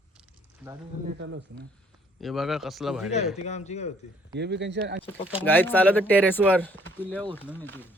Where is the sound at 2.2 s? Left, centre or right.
Centre.